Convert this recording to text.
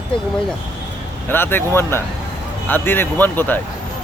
ঘুমাই না। রাতে ঘুমান না, আর দিনে ঘুমান কোথায়?